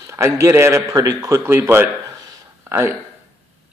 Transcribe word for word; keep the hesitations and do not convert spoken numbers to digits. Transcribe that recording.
I can get at it pretty quickly, but I.